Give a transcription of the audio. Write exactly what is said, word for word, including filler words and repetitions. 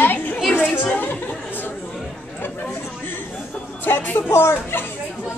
Hey, Rachel. Tech support.